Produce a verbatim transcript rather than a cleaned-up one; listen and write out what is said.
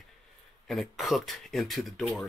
and it cooked into the doors.